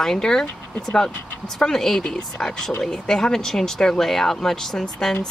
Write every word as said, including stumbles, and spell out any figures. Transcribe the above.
Binder. It's about, it's from the eighties actually. They haven't changed their layout much since then.